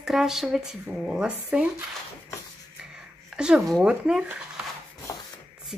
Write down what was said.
Скрашивать волосы животных.